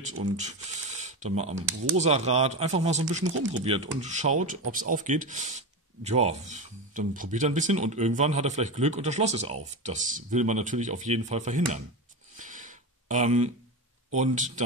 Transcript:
Und dann mal am rosa Rad einfach mal so ein bisschen rumprobiert und schaut, ob es aufgeht. Ja, dann probiert er ein bisschen und irgendwann hat er vielleicht Glück und das Schloss ist auf. Das will man natürlich auf jeden Fall verhindern. Und